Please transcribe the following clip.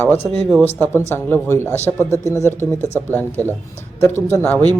नावाचं हे व्यवस्थापन चांगलं होईल अशा पद्धतीनं जर तुम्ही त्याचा प्लॅन केला तर तुमचं नावही.